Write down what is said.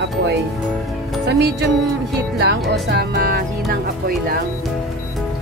Apoy. Sa medium heat lang o sa mahinang apoy lang.